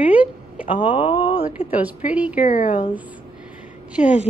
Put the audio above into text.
Oh, look at those pretty girls. Just